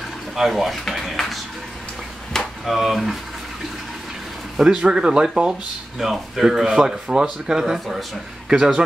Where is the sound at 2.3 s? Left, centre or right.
Centre.